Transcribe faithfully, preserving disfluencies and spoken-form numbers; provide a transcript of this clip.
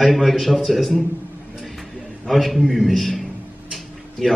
Einmal geschafft zu essen. Aber ich bemühe mich. Ja.